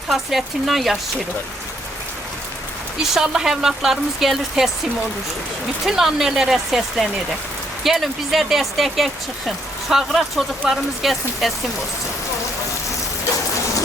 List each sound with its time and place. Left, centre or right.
0.1 s speech: centre
3.0 s speech: centre
5.8 s speech: centre